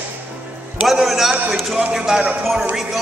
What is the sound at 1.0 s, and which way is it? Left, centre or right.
Speech, centre.